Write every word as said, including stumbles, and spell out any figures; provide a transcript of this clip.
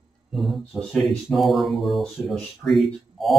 Mhm. So city snow removal, city streets, all.